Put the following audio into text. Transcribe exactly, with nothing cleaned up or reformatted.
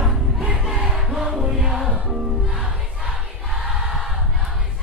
Comunhão.